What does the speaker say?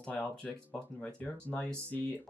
Multi-object button right here. So now you see